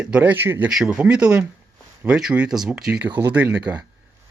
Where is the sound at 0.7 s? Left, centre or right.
Centre.